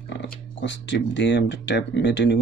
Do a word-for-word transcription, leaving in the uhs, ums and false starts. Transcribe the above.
কস্টিপ দিয়ে আমরা ট্যাপ মেটে নিব।